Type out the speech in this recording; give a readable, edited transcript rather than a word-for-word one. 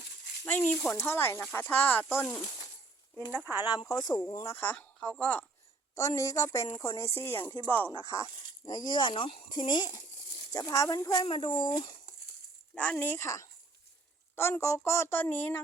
ไม่มีผลเท่าไหร่นะคะ ถ้าต้น อินทผลัมเขาสูงนะคะเขาก็ ต้นนี้ก็เป็นโคเนซี่อย่างที่บอกนะคะ เนื้อเยื่อเนาะทีนี้ จะพาเพื่อนๆมาดู ด้านนี้ค่ะ ต้นโกโก้ต้นนี้นะ